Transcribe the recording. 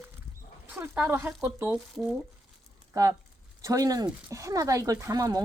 풀 따로 할 것도 없고, 그러니까 저희는 해마다 이걸 담아 먹.